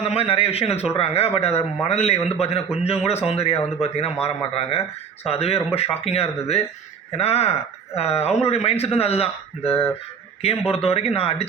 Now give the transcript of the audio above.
அந்த மாதிரி நிறைய விஷயங்கள் சொல்கிறாங்க. பட் அதை மனநிலை வந்து பார்த்தீங்கன்னா கொஞ்சம் கூட சௌந்தர்யா வந்து பார்த்தீங்கன்னா மாற மாட்றாங்க. ஸோ அதுவே ரொம்ப ஷாக்கிங்காக இருந்தது. ஏன்னா அவங்களுடைய மைண்ட் செட் வந்து அதுதான். இந்த கேம் பொறுத்த வரைக்கும் நான் அடிச்சு.